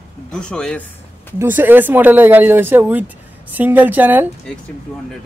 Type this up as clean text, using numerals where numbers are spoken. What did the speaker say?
200 S। 200 S মডেলের গাড়ি রয়েছে with single channel. Xtreme 200।